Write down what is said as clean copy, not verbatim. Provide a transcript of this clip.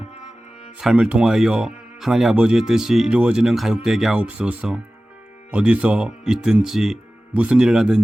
삶을 통하여 하나님 아버지의 뜻이 이루어지는 가족 되게 하옵소서. 어디서 있든지 무슨 일을 하든지.